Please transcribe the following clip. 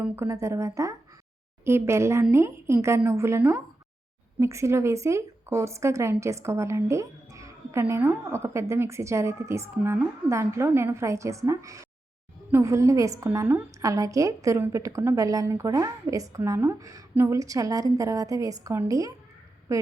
తురుముకున్న తర్వాత ఈ బెల్లాన్ని ఇంకా నువ్వులను మిక్సీలో వేసి కోర్స్గా గ్రైండ్ చేసుకోవాలండి. ఇక్కడ నేను ఒక పెద్ద మిక్సీ జార్ అయితే తీసుకున్నాను. దాంట్లో నేను ఫ్రై చేసిన నువ్వుల్ని వేసుకున్నాను. అలాగే తురిమి పెట్టుకున్న బెల్లాన్ని కూడా వేసుకున్నాను. నువ్వులు చల్లారిన తర్వాత వేసుకోండి.